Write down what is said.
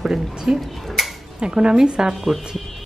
করে দিচ্ছি। এখন আমি সার্ভ করছি।